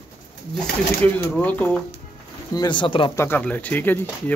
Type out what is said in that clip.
जिस किसी की भी ज़रूरत हो मेरे साथ रब्ता कर ले, ठीक है जी। ये।